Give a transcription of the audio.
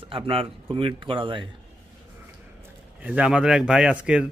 আপনার কমিউনিকেট করা যায়। এই যে আমাদের এক ভাই আজকের।